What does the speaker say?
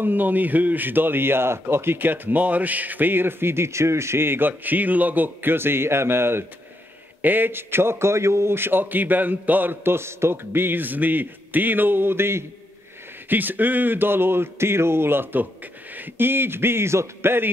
Pannoni hős daliák, akiket Mars férfi dicsőség a csillagok közé emelt. Egy csak a jós, akiben tartoztok bízni, Tinódi, hisz ő dalolt ti rólatok. Így bízott.